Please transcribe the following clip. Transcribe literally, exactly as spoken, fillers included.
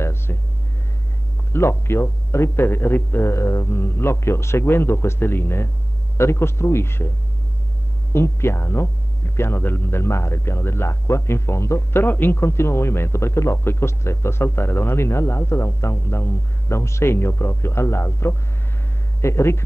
Diversi. L'occhio, riper- ri- ehm, l'occhio seguendo queste linee ricostruisce un piano, il piano del, del mare, il piano dell'acqua in fondo, però in continuo movimento, perché l'occhio è costretto a saltare da una linea all'altra, da un, da un, da un, da un segno proprio all'altro, e ricreare.